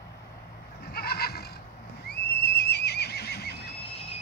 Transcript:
(no speech)